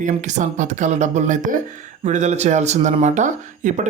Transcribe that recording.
PM Kisan పథకాల డబ్బులను అయితే విడుదల చేయాల్సిందనమాట. ఇప్పటి.